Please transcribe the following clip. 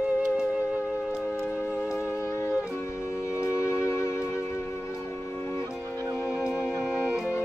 (no speech)